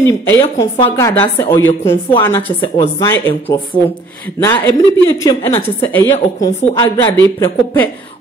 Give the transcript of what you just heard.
Nim ɛyɛ Kɔmfoɔ Agradaa sɛ ɔyɛ kɔmfoɔ a na kyerɛ sɛ ɔzan nkurɔfoɔ. Na mmere bi atwam ɛna kyerɛ sɛ ɛyɛ Ɔkɔmfoɔ Agradaa prɛko pɛ.